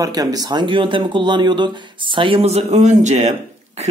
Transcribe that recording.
Yaparken biz hangi yöntemi kullanıyorduk? Sayımızı önce